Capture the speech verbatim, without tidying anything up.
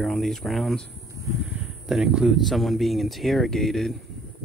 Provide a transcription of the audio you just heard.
On these grounds that includes someone being interrogated.